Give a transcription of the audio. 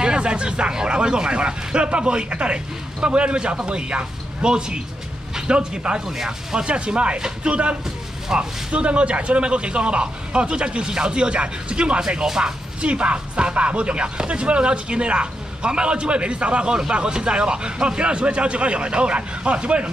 今仔使鸡上哦啦，我跟你讲来好啦，那北皮鱼，等下，北皮啊，你欲食北皮鱼啊？无刺，拢一支白骨尔，哦，食深海的，煮汤，哦，煮汤好食，小你莫阁加讲好无？哦，煮只球豉头水好食，一斤偌济500、400、300无重要，这一尾拢头一斤的啦。好，莫讲这尾卖你300块、200块，凊彩好无？好，今仔想欲食这个用的就好来，好，一尾两。